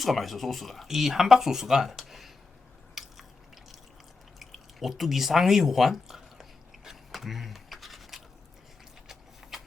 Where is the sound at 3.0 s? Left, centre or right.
Centre.